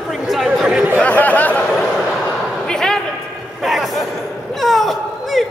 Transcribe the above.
Springtime for him. We haven't! Max! No! Leave.